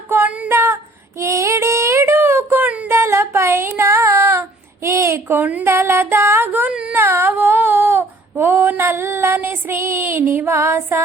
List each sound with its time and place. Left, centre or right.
0.1 s female singing: right
0.5 s female singing: right
1.2 s child singing: right; by 2.9 s centre
2.9 s child singing: right
5.6 s music: right
6.7 s a sound: centre
6.9 s a sound: right